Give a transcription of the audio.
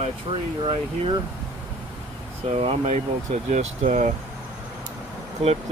My tree right here, so I'm able to just clip